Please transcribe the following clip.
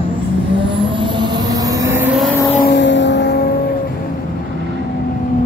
(no speech)